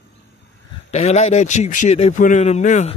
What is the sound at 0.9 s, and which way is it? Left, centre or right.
A man's voice, left.